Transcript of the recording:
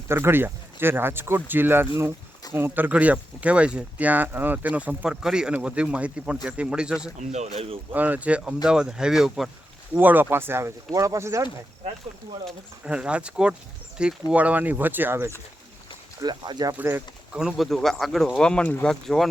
તરઘડિયા, જે રાજકોટ જિલ્લાનું તરઘડિયા કહેવાય છે, ત્યાં તેનો સંપર્ક કરી અને વધુ માહિતી પણ ત્યાંથી મળી જશે. અમદાવાદ હાઈવે ઉપર. જે અમદાવાદ હાઈવે ઉપર કુવાડવા પાસે આવે છે. કુવાડવા પાસે જ આવે ને ભાઈ? રાજકોટથી કુવાડવાની વચ્ચે આવે છે. એટલે આજે આપણે ઘણું બધું હવે આગળ હવામાન વિભાગ જોવાનું.